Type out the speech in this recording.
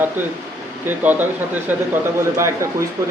কে কথার সাথে সাথে কথা বলে বা একটা কুইজ।